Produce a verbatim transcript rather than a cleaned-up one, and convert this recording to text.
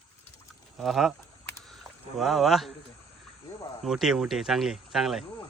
हा हा, वा वा, मोठी आहे, मोठी आहे, चांगली आहे, चांगला आहे.